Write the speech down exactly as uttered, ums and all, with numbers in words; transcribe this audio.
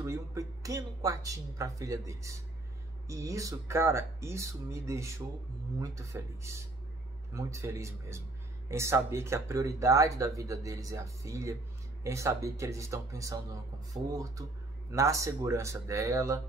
Um pequeno quartinho para a filha deles. E isso, cara, isso me deixou muito feliz. Muito feliz mesmo. Em saber que a prioridade da vida deles é a filha, em saber que eles estão pensando no conforto, na segurança dela.